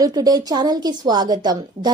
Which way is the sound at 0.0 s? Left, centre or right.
Centre.